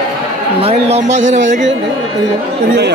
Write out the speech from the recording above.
Line লম্বা আছে রে ভাই, দেখি।